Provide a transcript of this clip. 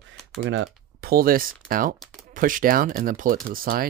We're going to pull this out, push down, and then pull it to the side.